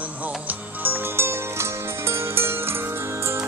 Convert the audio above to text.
Home.